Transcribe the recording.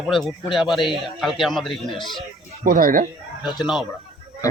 তারপরে হুট করে আবার এই কালকে আমাদের এখানে এসছে। কোথায় এটা? এটা হচ্ছে নওয়াপাড়া।